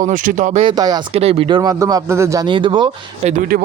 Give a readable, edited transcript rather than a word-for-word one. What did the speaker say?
অনুষ্ঠিত হবে। তাই আজকের এই ভিডিওর মাধ্যমে আপনাদের জানিয়ে দেবো এই দুইটি।